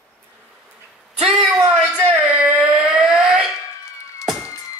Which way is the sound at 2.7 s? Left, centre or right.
Centre.